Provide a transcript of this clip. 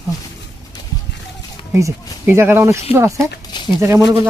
এই যে এই জায়গাটা অনেক সুন্দর আছে। এই জায়গায় মনে করেন।